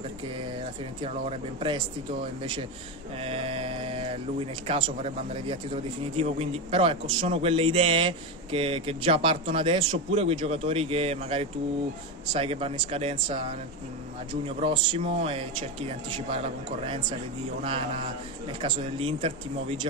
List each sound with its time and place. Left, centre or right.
1.0 s speech: right
3.2 s mantra: right
4.6 s speech: right
18.6 s speech: right